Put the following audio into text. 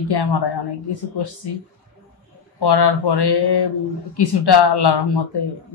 ক্যামেরায় অনেক কিছু করছি, করার পরে কিছুটা আল্লাহর রহমতে।